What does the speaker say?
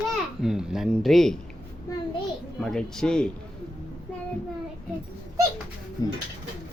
நன்றி. நன்றி. மகிழ்ச்சி. ம்.